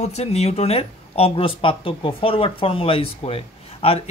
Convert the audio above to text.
হচ্ছে নিউটনের অগ্রজ পার্থক্য, forward formula use করে। আর।